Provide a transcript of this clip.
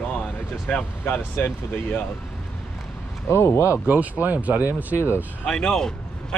On. I just have got to send for the. Oh wow, ghost flames! I didn't even see those. I know.